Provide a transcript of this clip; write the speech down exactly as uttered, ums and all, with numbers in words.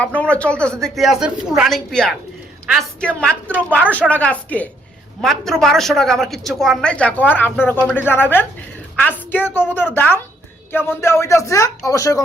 আপনার মনে হয় চলতেছে, দেখতে আছেন full running pair. আজকে মাত্র বারোশো টাকা, আজকে মাত্র বারোশো টাকা। আমার কিচ্ছু করার নাই, যা করার আপনারা কমেন্টে জানাবেন। আজকে কবুতর দাম কেমন দেওয়া হইতাছে অবশ্যই।